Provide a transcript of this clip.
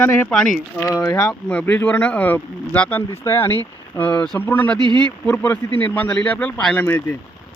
हे पाणी ह्या ब्रिजवरनं जाताना दिसत आहे आणि संपूर्ण नदी ही पूर परिस्थिती निर्माण झालेली आपल्याला पाहायला मिळते.